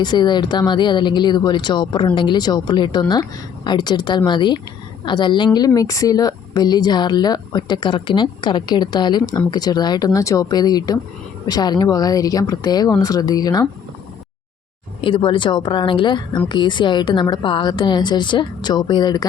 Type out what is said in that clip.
ചെയ്തെടുത്താൽ മതി. അതല്ലെങ്കിൽ ഇതുപോലെ ചോപ്പർ ഉണ്ടെങ്കിൽ ചോപ്പറിലിട്ടൊന്ന് അടിച്ചെടുത്താൽ മതി. അതല്ലെങ്കിൽ മിക്സിയിൽ വലിയ ജാറിൽ ഒറ്റ കറക്കിന് കറക്കിയെടുത്താലും നമുക്ക് ചെറുതായിട്ടൊന്ന് ചോപ്പ് ചെയ്ത് കിട്ടും. പക്ഷെ അരഞ്ഞു പോകാതിരിക്കാൻ പ്രത്യേകം ഒന്ന് ശ്രദ്ധിക്കണം. ഇതുപോലെ ചോപ്പറാണെങ്കിൽ നമുക്ക് ഈസി ആയിട്ട് നമ്മുടെ പാകത്തിനനുസരിച്ച് ചോപ്പ് ചെയ്തെടുക്കാൻ.